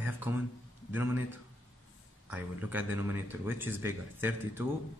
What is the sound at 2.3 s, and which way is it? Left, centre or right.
A man's voice, centre.